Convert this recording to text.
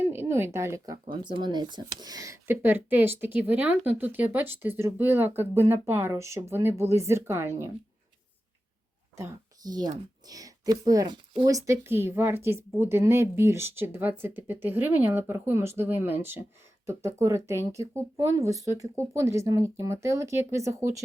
Ну і далі, як вам заманеться. Тепер теж такий варіант, ну тут я, бачите, зробила як би на пару, щоб вони були зеркальні. Так, є. Тепер ось такий, вартість буде не більше 25 гривень, але порахую, можливо, і менше. Тобто коротенький купон, високий купон, різноманітні метелики, як ви захочете.